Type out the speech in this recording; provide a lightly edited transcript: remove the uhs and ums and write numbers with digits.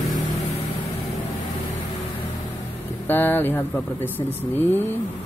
Kita lihat propertiesnya di sini.